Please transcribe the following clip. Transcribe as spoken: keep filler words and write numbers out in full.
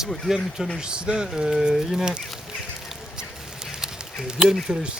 Bu. Diğer mitolojisi de e, yine e, diğer mitolojisi.